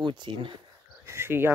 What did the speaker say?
Puțin. Și